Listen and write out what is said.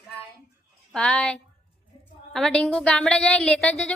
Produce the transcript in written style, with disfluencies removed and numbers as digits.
By. આમાં ઢીંગુ ગામડે જાય, લેતા જજો.